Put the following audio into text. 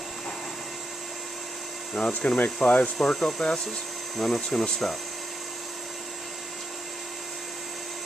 Now it's going to make 5 spark out passes, and then it's going to stop.